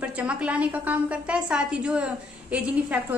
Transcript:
पर चमक लाने का काम करता है, साथ ही जो एजिंग इफेक्ट।